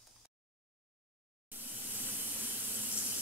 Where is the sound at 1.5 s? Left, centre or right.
Right.